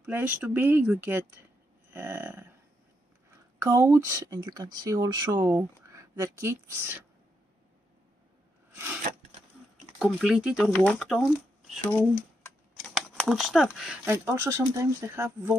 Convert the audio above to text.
Place to be. You get codes, and you can see also the kits completed or worked on. So good stuff. And also sometimes they have